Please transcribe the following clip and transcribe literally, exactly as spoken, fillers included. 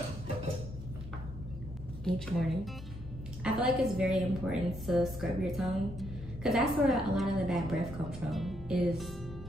Each morning. I feel like it's very important to scrub your tongue because that's where a lot of the bad breath comes from, is